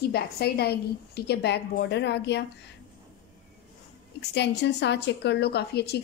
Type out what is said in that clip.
Back side आएगी, ठीक है, बैक बॉर्डर आ गया। एक्सटेंशन साथ चेक कर लो, काफ़ी अच्छी।